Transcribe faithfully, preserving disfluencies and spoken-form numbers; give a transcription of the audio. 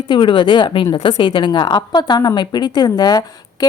விடுவது அப்படின்றத செய்திடுங்க. அப்போ தான் நம்மை பிடித்திருந்த.